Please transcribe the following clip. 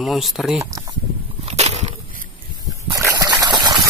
Monster nih.